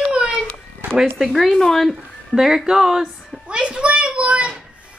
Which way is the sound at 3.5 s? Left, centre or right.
Right.